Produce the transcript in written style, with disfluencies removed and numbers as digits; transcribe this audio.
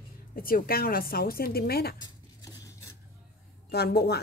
Chiều cao là 6 cm ạ. Toàn bộ họa.